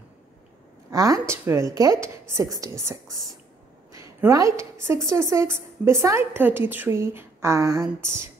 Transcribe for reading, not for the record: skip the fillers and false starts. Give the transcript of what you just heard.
And we will get 66. Write 66 beside 33 and